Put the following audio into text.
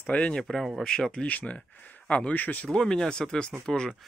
Состояние прям вообще отличное. А, ну еще седло менять, соответственно, тоже.